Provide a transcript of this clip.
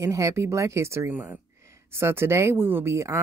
And happy Black History Month. So today we will be